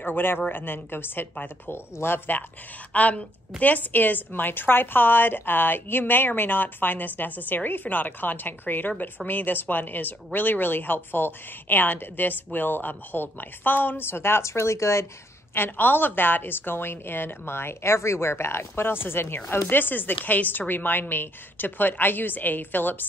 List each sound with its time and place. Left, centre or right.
0.0 s a woman's voice: left
2.9 s a woman's voice: left
15.5 s a woman's voice: left